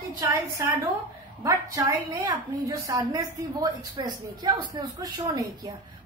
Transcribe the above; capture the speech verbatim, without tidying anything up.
कि child sad हो, but child ने अपनी जो सैडनेस थी वो एक्सप्रेस नहीं किया, उसने उसको शो नहीं किया।